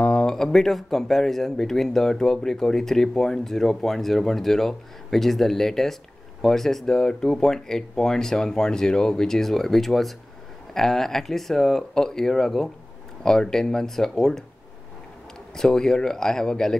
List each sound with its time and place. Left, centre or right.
0.0 s speech: centre
15.5 s speech: centre